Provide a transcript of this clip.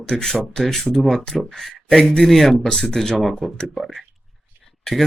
প্রত্যেক সপ্তাহে শুধুমাত্র একদিনই এম্বাসিতে জমা করতে পারে, ঠিক আছে।